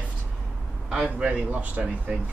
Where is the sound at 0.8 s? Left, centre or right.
Centre.